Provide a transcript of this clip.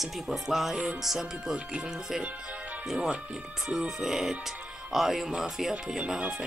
Some people are lying, some people are even with it. They want you to prove it. Are you mafia? Put your mouth.